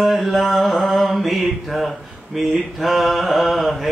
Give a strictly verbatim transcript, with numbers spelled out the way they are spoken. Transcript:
कलाम मीठा मीठा है।